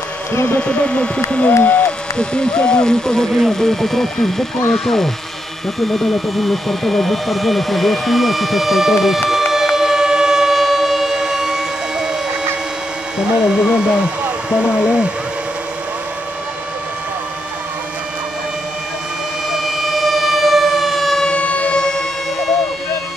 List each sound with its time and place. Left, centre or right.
0.3 s speech: left
0.6 s speech: left
2.1 s speech: centre
5.8 s vehicle: centre
13.2 s speech: centre
19.5 s siren: centre
21.2 s siren: left